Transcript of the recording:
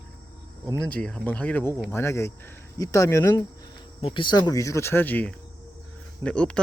없는지 한번 확인해 보고, 만약에 있다면은 뭐 비싼 거 위주로 쳐야지. 근데 없다.